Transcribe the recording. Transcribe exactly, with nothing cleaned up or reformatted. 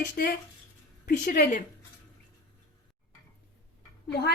Ateşte pişirelim.